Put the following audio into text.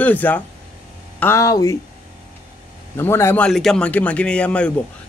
Ans. Ah oui, namona ye mo aleki amanke manke ne ya mayo. Bon.